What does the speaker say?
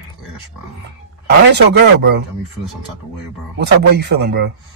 Yes, bro. I ain't your girl, bro. Got me feeling some type of way, bro. What type of way you feeling, bro?